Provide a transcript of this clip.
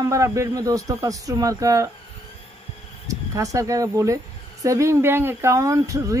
Number update में दोस्तों customer का खास करके अगर बोले saving bank account.